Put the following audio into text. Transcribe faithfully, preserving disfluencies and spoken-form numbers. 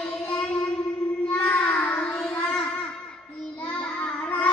ناظرة إلى.